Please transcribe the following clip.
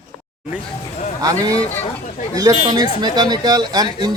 আমি electronics mechanical and.